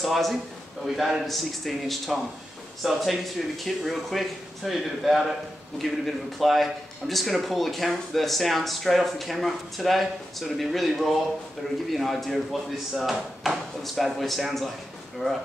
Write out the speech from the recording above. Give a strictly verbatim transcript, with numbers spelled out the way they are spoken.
Sizing, but we've added a sixteen inch tom. So I'll take you through the kit real quick, tell you a bit about it, we'll give it a bit of a play. I'm just gonna pull the, cam the sound straight off the camera today, so it'll be really raw, but it'll give you an idea of what this, uh, what this bad boy sounds like. All right.